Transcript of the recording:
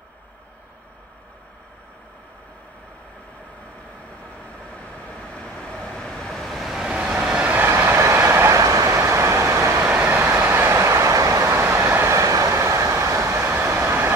(no speech)